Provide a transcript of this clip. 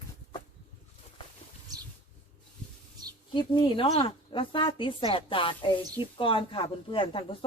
คลิปนี้เนาะลาซาติแสบจากไอ้คลิปก่อนค่ะเพื่อนๆท่านผู้ชม